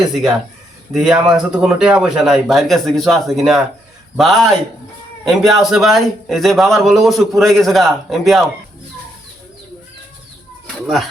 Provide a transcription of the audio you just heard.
গেছি গা। দেখি আমার কাছে তো কোনো টাকা পয়সা নাই, ভাইয়ের কাছে কিছু আছে কিনা। ভাই এমপি আছে ভাই, এই যে বাবার বলে অসুখ পুরাই গেছে গা, এমপি আও। আল্লাহ।